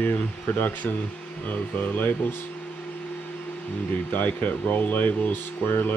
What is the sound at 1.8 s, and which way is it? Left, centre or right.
Speech, left.